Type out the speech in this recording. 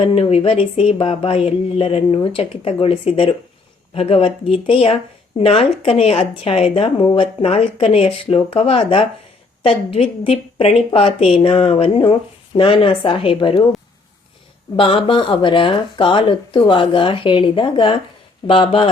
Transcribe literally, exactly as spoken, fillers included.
ವಿವರಿಸಿ ಬಾಬಾ ಎಲ್ಲರನ್ನೂ ಚಕಿತಗೊಳಿಸಿದರು. ಭಗವದ್ಗೀತೆಯ ನಾಲ್ಕನೆಯ ಅಧ್ಯಾಯದ ಮೂವತ್ನಾಲ್ಕನೆಯ ಶ್ಲೋಕವಾದ ತದ್ವಿದ್ಧಿ ಪ್ರಣಿಪಾತೇನವನ್ನು ನಾನಾ ಸಾಹೇಬರು ಬಾಬಾ ಅವರ ಕಾಲೊತ್ತುವಾಗ ಹೇಳಿದಾಗ ಬಾಬಾ.